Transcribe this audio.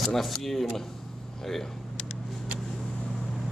Na firma. Aí, ó.